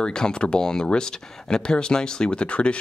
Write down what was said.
Very comfortable on the wrist, and it pairs nicely with the traditional